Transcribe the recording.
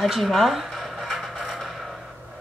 하지 마.